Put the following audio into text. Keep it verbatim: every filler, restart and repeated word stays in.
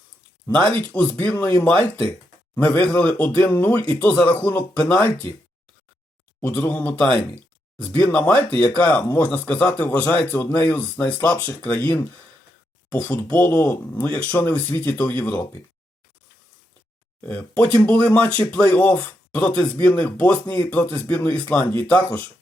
Навіть у збірної Мальти ми виграли один нуль, і то за рахунок пенальті у другому таймі. Збірна Мальти, яка, можна сказати, вважається однією з найслабших країн по футболу, ну, якщо не у світі, то в Європі. Е, Потім були матчі плей-офф проти збірних Боснії, проти збірної Ісландії. Також.